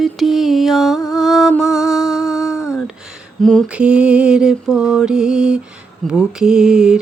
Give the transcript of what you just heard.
আমার মুখের পরে বুকের।